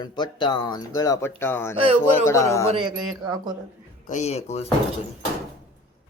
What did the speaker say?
પટ્ટાન, ગળા પટ્ટા. એક એક આખો. કઈ એક વસ્તુ કરી.